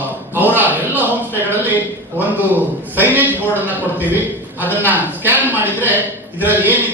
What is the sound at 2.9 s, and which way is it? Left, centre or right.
A man's voice, right.